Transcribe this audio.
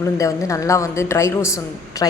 உளுந்தை வந்து நல்லா வந்து ட்ரை ரோஸ்ட்.